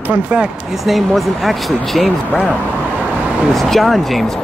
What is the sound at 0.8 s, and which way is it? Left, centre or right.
Speech, centre.